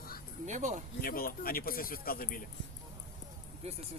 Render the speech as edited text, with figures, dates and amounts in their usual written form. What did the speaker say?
Не было? Не было. Они после свистка забили. Після.